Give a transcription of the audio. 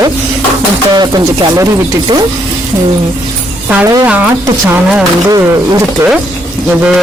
இப்போ கொஞ்சம் கிளறி விட்டுட்டு பழைய ஆட்டு சாணம் வந்து இருக்குது. இது.